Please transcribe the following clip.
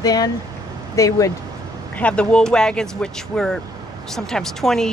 Then they would have the wool wagons, which were sometimes 20,